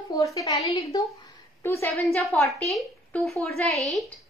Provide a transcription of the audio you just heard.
4 से पहले लिख दो, 2 7 जा 14, 2 4 जा 8।